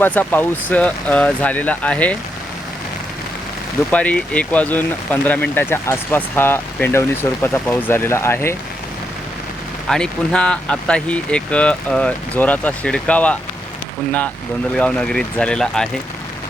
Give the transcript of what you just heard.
स्वरूपाचा पाऊस झालेला आहे. दुपारी 1 वाजून 15 मिनिटाच्या आसपास हा पेंडवणी स्वरूपाचा पाऊस झालेला आहे आणि पुन्हा आत्ताही एक जोराचा शिडकावा पुन्हा धोंदलगाव नगरीत झालेला आहे.